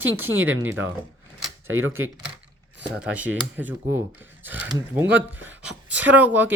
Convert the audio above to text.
킹이 됩니다. 자, 이렇게 자, 다시 해주고, 자, 뭔가 합체라고 하기.